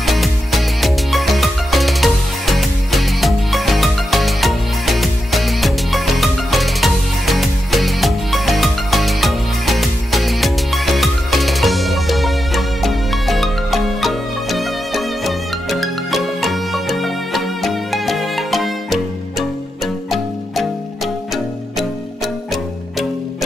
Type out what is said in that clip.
(no speech)